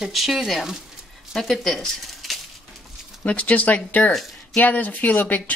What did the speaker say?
To chew them. Look at this. Looks just like dirt. Yeah, there's a few little big